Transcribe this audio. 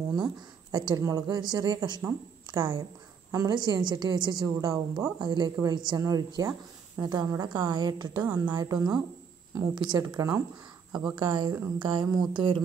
3 വറ്റൽമുളക്, ഒരു ചെറിയ കഷ്ണം കായം. നമ്മൾ ചീനച്ചട്ടി വെച്ച് ചൂടാവുമ്പോൾ അതിലേക്ക് വെളിച്ചെണ്ണ ഒഴിക്കുക. എന്നിട്ട് നമ്മുടെ കായ ഇട്ടിട്ട് നന്നായിട്ടൊന്ന് മൂപ്പിച്ചെടുക്കണം. അപ്പോൾ കായ മൂത്ത് വരുമ്പോൾ.